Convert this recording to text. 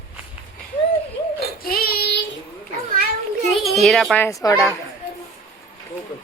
હીરા પાસે સોડા.